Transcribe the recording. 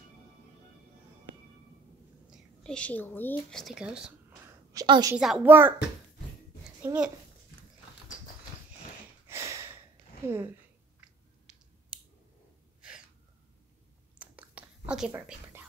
Did she leave to go somewhere? Oh, she's at work. Dang it. I'll give her a paper towel.